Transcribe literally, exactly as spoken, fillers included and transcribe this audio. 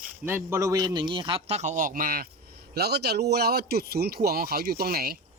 ในบริเวณอย่างนี้ครับ ถ้าเขาออกมา เราก็จะรู้แล้วว่าจุดศูนย์ถ่วงของเขาอยู่ตรงไหน